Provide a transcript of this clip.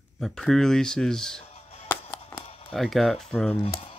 My pre-releases I got from